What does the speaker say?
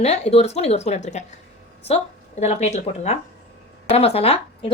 இது ஒரு ஸ்பூன், இது ஒரு ஸ்பூன் எடுத்திருக்கேன். ஸோ இதெல்லாம் பிளேட்டில் போட்டுடலாம். கரம் மசாலா இது.